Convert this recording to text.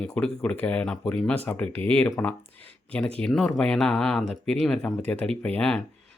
கொடுக்க கொடுக்க நான் பொறுமையாக சாப்பிட்டுக்கிட்டே இருப்பேனாம். எனக்கு என்ன ஒரு பயம்னா, அந்த பெரியவன் இருக்கான் பார்த்தியா, தடி பையன்.